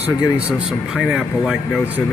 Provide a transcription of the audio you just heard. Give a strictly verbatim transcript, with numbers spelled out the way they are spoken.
Also getting some, some pineapple-like notes in